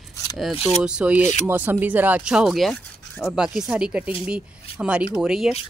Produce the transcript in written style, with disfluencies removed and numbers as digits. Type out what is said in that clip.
तो सो ये मौसम भी ज़रा अच्छा हो गया है और बाकी सारी कटिंग भी हमारी हो रही है।